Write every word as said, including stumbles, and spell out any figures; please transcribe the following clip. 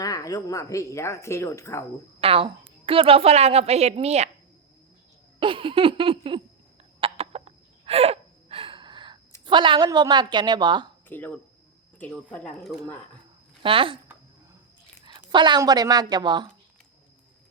ลงมาพี่แล้วขี่รถเขา เอาคือว่าฝรั่งเอาไปเฮ็ดเมีย ฝรั่งมันบ่มักแกแน่บ่ ขี่รถขี่รถฝรั่งลงมา ฮะฝรั่งบ่ได้มักแกบ่?